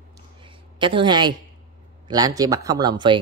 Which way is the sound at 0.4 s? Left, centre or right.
Centre.